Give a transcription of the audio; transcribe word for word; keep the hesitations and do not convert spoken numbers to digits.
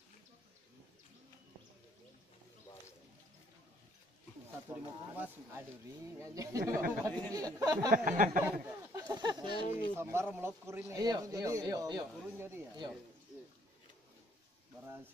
Satu lima puluh masuk. Aduh, ringan. Sambarang melokur ini. Iyo, iyo, iyo, iyo. Kurun jadi ya. Iyo. Barang.